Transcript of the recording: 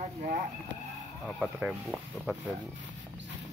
4.000, 4.000.